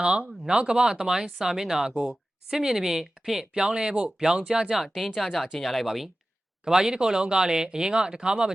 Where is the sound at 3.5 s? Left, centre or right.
Right.